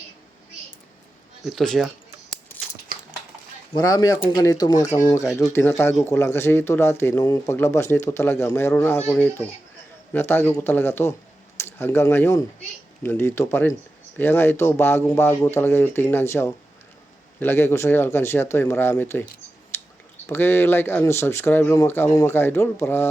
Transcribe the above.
Ito siya. Marami akong ganito mga ka-idol, tinatago ko lang kasi ito dati, nung paglabas nito talaga, mayroon na ako nito. Natago ko talaga to. Hanggang ngayon, nandito pa rin. Kaya nga ito, bagong-bago talaga yung tingnan siya. Oh. Nilagay ko sa alkansya to eh, marami to eh. Paki-like and subscribe lang mga ka-idol para.